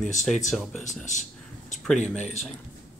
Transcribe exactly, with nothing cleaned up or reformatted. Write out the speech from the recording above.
The estate sale business. It's pretty amazing.